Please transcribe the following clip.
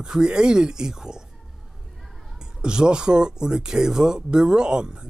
Created equal. Zochar unekeva biro'am.